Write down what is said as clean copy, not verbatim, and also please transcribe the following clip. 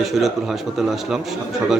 শরীয়তপুর হাসপাতালে আসলাম সকাল।